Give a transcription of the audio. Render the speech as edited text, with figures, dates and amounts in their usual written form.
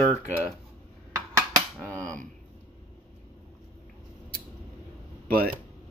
Circa. But